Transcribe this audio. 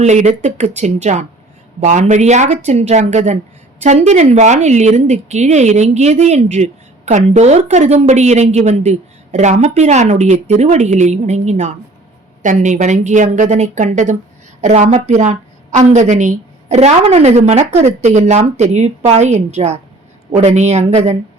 உள்ள இடத்துக்கு சென்றான். வான்வழியாகச் சென்ற அங்கதன் சந்திரன் வானில் இருந்து கீழே இறங்கியது என்று கண்டோர் கருதும்படி இறங்கி வந்து ராமபிரானுடைய திருவடிகளை வணங்கினான். தன்னை வணங்கிய அங்கதனை கண்டதும் ராமபிரான், அங்கதனே, ராவணனது மனக்கருத்தை எல்லாம் தெரிவிப்பாய் என்றார். உடனே அங்கதன்,